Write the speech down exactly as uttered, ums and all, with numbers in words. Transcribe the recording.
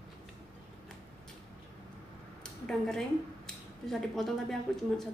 Udang kering bisa dipotong, tapi aku cuma satu.